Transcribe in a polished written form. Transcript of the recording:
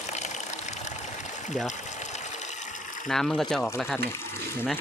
เดี๋ยว น้ำมันก็จะออกแล้วครับเนี่ยเห็นไหม